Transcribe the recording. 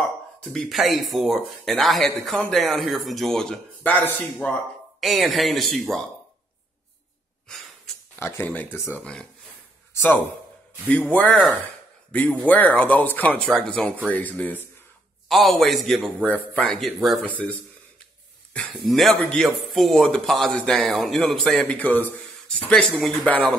To be paid for, and I had to come down here from Georgia, buy the sheetrock, and hang the sheetrock. I can't make this up, man. So beware, beware of those contractors on Craigslist. Always give a get references. Never give full deposits down. You know what I'm saying? Because especially when you're buying all the